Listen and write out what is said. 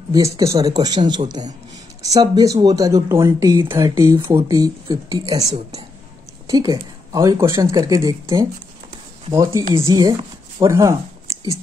Base के सारे questions होते हैं। सब बेस वो होता है जो 20, 30, 40, 50 ऐसे होते हैं। ठीक है, आओ ये क्वेश्चंस करके देखते हैं, बहुत ही इजी है। और हाँ, इस